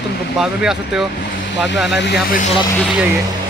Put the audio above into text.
तुम बाद में भी आ सकते हो, बाद में आना भी, यहाँ पे थोड़ा बिजी है ये।